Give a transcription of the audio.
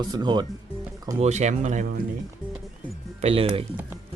สุดโหด combo แชมป์อะไรประมาณนี้ ไปเลย